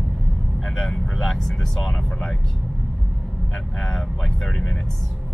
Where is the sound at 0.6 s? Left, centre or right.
Centre.